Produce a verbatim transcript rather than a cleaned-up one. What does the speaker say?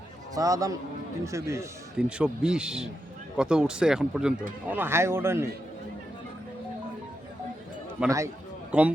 চা দাম তিনশো বিশ। তিনশো বিশ। কত উঠছে এখন পর্যন্ত? কোনো হাই ওঠেনি। মানে হাই। কম।